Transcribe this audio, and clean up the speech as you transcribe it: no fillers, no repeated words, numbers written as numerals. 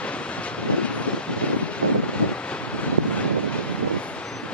(no speech)